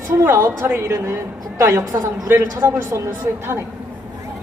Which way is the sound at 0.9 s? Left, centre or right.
Right.